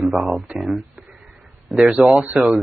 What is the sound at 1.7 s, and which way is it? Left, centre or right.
Speech, centre.